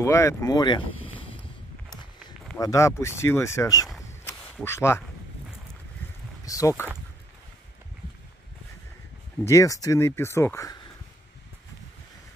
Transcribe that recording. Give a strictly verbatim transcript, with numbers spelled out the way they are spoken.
Бывает море. Вода опустилась аж, ушла. Песок. Девственный песок.